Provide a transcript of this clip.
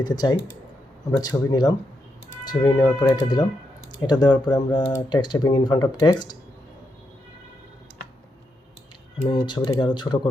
দিতে চাই। আমরা ছবি নিলাম, ছবি নেওয়ার পরে এটা দিলাম। এটা দেওয়ার পরে আমরা text wrapping in front of text, আমি ছবিটাকে আরও ছোটো।